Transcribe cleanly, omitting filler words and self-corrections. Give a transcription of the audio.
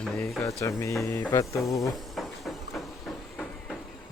อันนี้ก็จะมีประตู